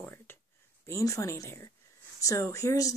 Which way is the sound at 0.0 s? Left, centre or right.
Left.